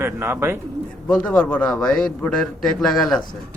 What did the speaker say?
না ভাই? বলতে পারবো না ভাই, ইনপুটের টেক লাগাইল আছে।